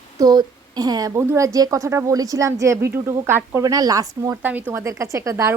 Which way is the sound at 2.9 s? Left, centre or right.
Right.